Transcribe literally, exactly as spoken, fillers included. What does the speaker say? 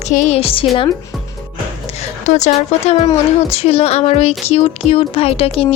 খেয়েই এসছিলাম। তো যাওয়ার পথে আমার মনে হচ্ছিল আমার ওই কিউট কিউট ভাইটাকে।